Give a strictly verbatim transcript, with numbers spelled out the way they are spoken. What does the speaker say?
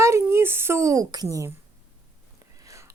Гарні сукні.